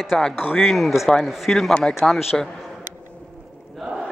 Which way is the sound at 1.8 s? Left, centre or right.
Centre.